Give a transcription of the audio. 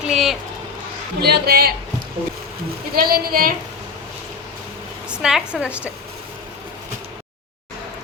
Chakli, puliyogare. ಇದ್ರಲ್ಲೇನಿದೆ? Snacks ಅದಷ್ಟೇ.